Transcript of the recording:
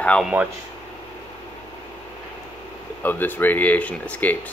How much of this radiation escapes.